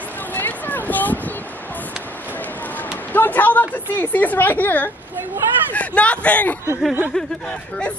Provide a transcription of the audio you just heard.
The waves are low-key. Don't tell that to C. C's right here. Wait, what? Nothing! It's